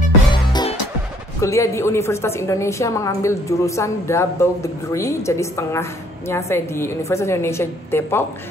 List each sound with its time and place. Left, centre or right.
0.3 s music: centre
1.4 s a woman's voice: centre